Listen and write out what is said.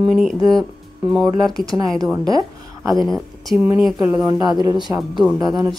ഇത് modular kitchen ആയതുകൊണ്ട് അതിന് ചിമ്മിണിയൊക്കെ ഉള്ളതുകൊണ്ട് അതിലൊരു ശബ്ദമുണ്ട്. അതാണ് ഒരു